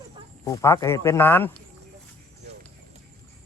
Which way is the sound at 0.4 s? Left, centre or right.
Centre.